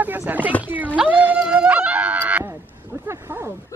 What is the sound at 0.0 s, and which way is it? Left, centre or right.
Speech, right.